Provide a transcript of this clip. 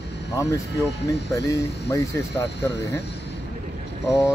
हम इसकी ओपनिंग 1 मई से स्टार्ट कर रहे हैं और।